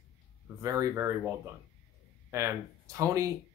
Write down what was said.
Very, very well done. And Tony